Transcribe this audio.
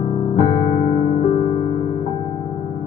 (no speech)